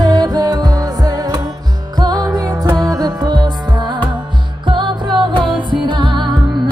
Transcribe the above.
Tebe uze, ko mi tebe posla, ko provociram.